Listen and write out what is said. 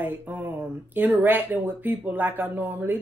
Interacting with people like I normally